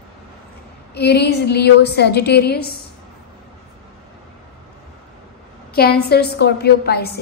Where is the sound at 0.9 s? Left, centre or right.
Left.